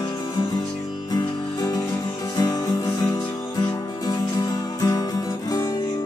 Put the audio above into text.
(no speech)